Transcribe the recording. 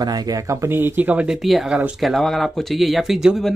बनाया गया है। कंपनी एक ही कवर देती है, अगर उसके अलावा अगर आपको चाहिए या फिर जो भी बंदा।